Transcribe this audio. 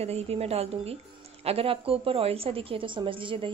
दही भी मैं डाल दूँगी। अगर आपको ऊपर ऑयल सा दिखे तो समझ लीजिए दही।